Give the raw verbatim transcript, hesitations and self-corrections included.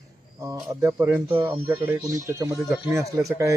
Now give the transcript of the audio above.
अ, अद्यापर्यंत आमच्याकडे कोणी त्याच्यामध्ये जखमी असल्याचं काय.